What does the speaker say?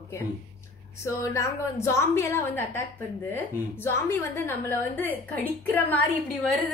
Okay, so நாங்க வந்து zombie எல்லாம் வந்து அட்டாக் பண்ணுது. ஜாம்பி வந்து நம்மள வந்து கடிக்கிற மாதிரி இப்படி வருது.